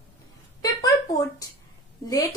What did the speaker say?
People put